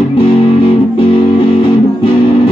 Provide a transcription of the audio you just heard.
(no speech)